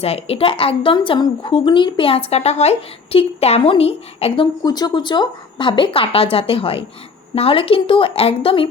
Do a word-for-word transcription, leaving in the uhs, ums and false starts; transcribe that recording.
যায়। এটা একদম যেমন ঘুগনির পেঁয়াজ কাটা হয় ঠিক তেমনই একদম কুচো কুচোভাবে কাটা যাতে হয়, নাহলে কিন্তু একদমই।